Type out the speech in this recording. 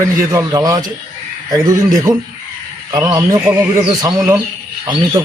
যেহেতু আলু ঢালা আছে, এক দুদিন দেখুন, কারণ আপনিও কর্মবিরতিতে সামিল হন, আপনি তো।